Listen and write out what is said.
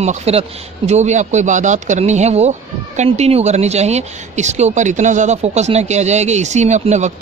मग़फ़िरत, जो भी आपको इबादत करनी है वो कंटिन्यू करनी चाहिए। इसके ऊपर इतना ज़्यादा फोकस ना किया जाए कि इसी में अपने वक्त।